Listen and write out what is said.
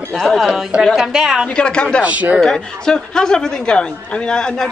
Uh-oh, you better come down. You got to come down. Sure. Okay. So how's everything going? I mean, I